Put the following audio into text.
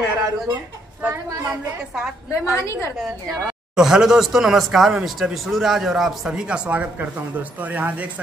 मेहरारू को। बचपन हम लोग के साथ बेईमानी करती है। तो हेलो दोस्तों, नमस्कार, मैं मिस्टर विष्णु राज और आप सभी का स्वागत करता हूं दोस्तों। और यहाँ देख।